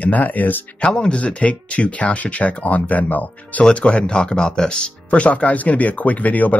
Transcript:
And that is, how long does it take to cash a check on Venmo? So let's go ahead and talk about this. First off, guys, it's going to be a quick video, but